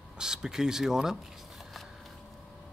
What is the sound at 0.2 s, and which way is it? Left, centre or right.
Speech, centre.